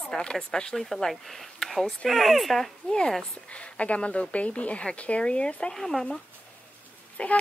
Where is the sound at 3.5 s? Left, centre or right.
Left.